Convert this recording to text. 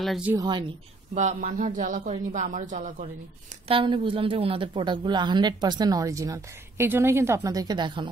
Allergy হয়নি বা মানহার জ্বালা করেনি বা আমারও জ্বালা করেনি। তার মানে বুঝলাম যে ওনাদের প্রোডাক্টগুলো 100% অরিজিনাল। এই জন্যই কিন্তু আপনাদেরকে দেখানো।